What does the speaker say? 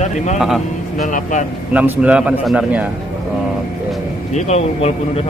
598. 698 standarnya. Oke. Jadi kalau walaupun udah